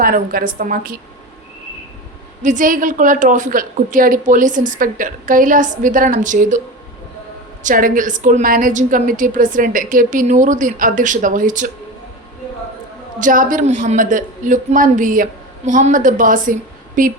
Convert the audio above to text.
സ്ഥാനവും കരസ്ഥമാക്കി. വിജയികൾക്കുള്ള ട്രോഫികൾ Kuttiadi police inspector Kailas വിതരണം ചെയ്തു. ചടങ്ങിൽ school managing committee president K P. Nooruddeen അധ്യക്ഷത വഹിച്ചു. Jabir Muhammad, Luqman VM., Muhammad Basim, P.